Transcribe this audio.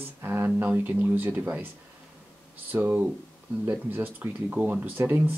And now you can use your device. So let me just quickly go on to settings.